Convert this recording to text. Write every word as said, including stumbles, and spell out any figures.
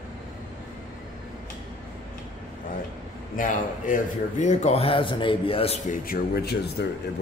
All right. Now, if your vehicle has an A B S feature, which is the